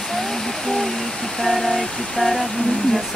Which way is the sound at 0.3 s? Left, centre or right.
Centre.